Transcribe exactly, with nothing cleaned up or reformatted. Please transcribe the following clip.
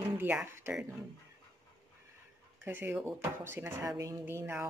In the afternoon. Kasi yung utak ko sinasabi, hindi na ako.